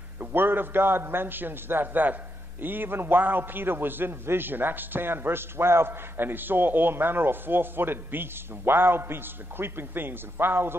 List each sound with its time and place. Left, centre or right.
0.2 s a man's voice: right